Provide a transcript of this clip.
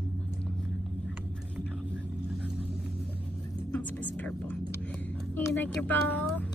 That's Miss Purple. You like your ball?